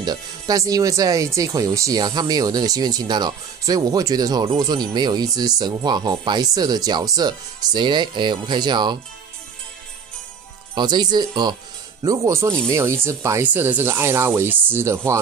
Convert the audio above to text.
的。但是因为在这款游戏啊，它没有那个心愿清单哦，所以我会觉得说，如果说你没有一只神话哈白色的角色，谁嘞？哎，我们看一下哦，哦这一只哦，如果说你没有一只白色的这个艾拉维斯的话。